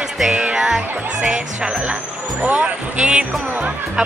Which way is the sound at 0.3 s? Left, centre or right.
Centre.